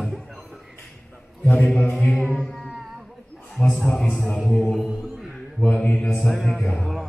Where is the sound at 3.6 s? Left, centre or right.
Left.